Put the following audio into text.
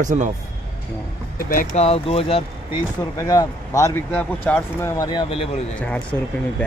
Off. Bag का 2300 रुपये का बाहर बिकता है, आपको 400 में हमारे यहाँ अवेलेबल हो जाएगा। 400 रुपये में।